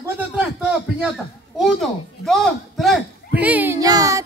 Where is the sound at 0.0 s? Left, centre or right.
Centre.